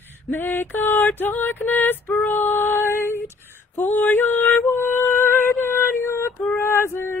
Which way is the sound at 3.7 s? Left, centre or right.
Left.